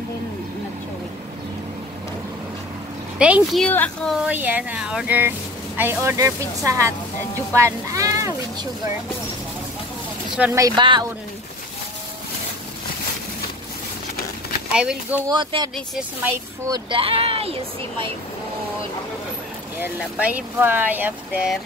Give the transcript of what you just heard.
Then not chewy. Thank you ako. Yes, I order Pizza Hut Japan. Ah, with sugar. This one may baon. I will go water. This is my food. Ah, you see my food. Yalla, bye-bye after.